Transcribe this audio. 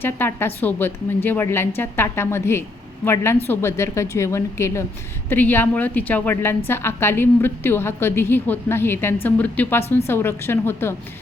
ताटासोबत म्हणजे वडिलांच्या ताटामध्ये वडिलांसोबत जर का जेवण केलं तर यामुळं तिच्या वडिलांचा अकाली मृत्यू हा कधीही होत नाही, त्यांचं मृत्यूपासून संरक्षण होतं.